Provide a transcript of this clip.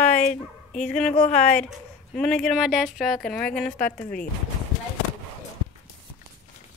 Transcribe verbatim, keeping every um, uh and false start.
Hide. He's gonna go hide. I'm gonna get in my dad's truck and we're gonna start the video.